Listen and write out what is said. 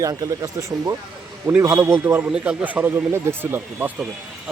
আঙ্কেলের কাছ থেকে শুনবো, উনি ভালো বলতে পারবো। উনি কালকে সরজমিনে দেখছিল আর কি বাস্তবে।